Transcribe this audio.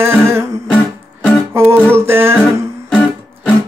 Them, hold them.